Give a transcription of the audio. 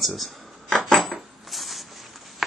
Ounces.